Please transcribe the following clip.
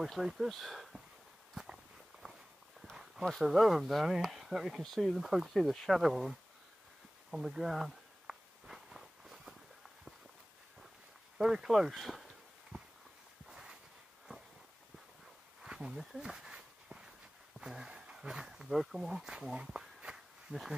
Sleepers. Nice, there's of them down here. You can see them, probably see the shadow of them on the ground. Very close. One missing. Yeah, I broke them all. One missing.